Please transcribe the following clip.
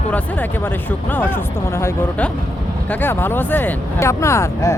কোরাসের একেবারে শুকনো, অসুস্থ মনে হয় গরুটা। কাকা ভালো আছেন? আপনার? হ্যাঁ।